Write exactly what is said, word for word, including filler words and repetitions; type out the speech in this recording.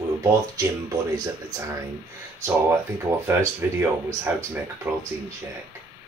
We were both gym bunnies at the time, so I think our first video was how to make a protein shake.